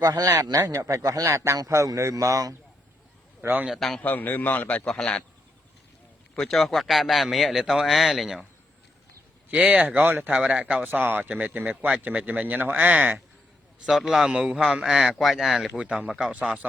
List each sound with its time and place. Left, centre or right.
0.0 s a man's voice: right
3.4 s speech: right
3.7 s speech: centre
4.0 s a man's voice: left
4.9 s a man's voice: centre
6.3 s speech: centre
9.6 s speech: centre
10.3 s speech: centre
13.8 s a man's voice: centre
15.8 s a man's voice: centre
16.3 s a man's voice: centre